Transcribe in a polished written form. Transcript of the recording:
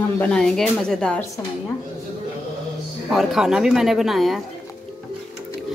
हम बनाएंगे मज़ेदार सेवइयाँ और खाना भी मैंने बनाया है।